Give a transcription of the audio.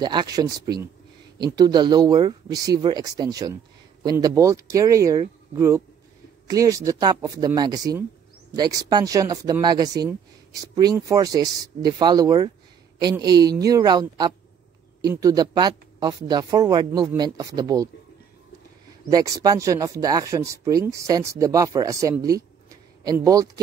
The action spring into the lower receiver extension. When the bolt carrier group clears the top of the magazine, the expansion of the magazine spring forces the follower and a new round up into the path of the forward movement of the bolt. The expansion of the action spring sends the buffer assembly and bolt